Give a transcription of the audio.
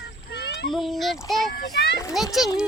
മുങ്ങിട്ട്. എന്നുവെച്ചാ.